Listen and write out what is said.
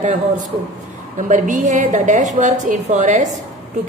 है हॉर्स को। Number B है the dash works in forest to.